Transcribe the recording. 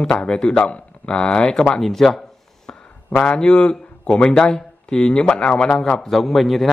Tải về tự động. Đấy, các bạn nhìn chưa? Và như của mình đây thì những bạn nào mà đang gặp giống mình như thế.